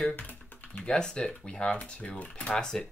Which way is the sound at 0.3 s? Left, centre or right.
Left.